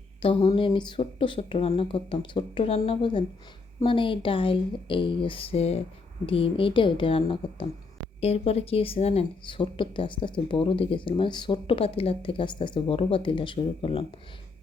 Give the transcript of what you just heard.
তখন আমি ছোট্ট ছোট্ট রান্না করতাম। ছোট্ট রান্না বোঝেন, মানে এই ডাল, এই হচ্ছে ডিম, এইটা ওইটা রান্না করতাম। এরপরে কী হয়েছে জানেন, ছোট্টতে আস্তে আস্তে বড় দিকে, মানে ছোট্ট পাতিলার থেকে আস্তে আস্তে বড় পাতিলা শুরু করলাম।